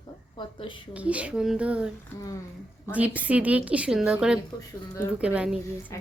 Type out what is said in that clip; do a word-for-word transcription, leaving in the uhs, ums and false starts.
কত সুন্দর, কি সুন্দর। হুম, জিপসি দিয়ে কি সুন্দর করে খুব সুন্দর বুকে বানিয়ে দিয়েছে।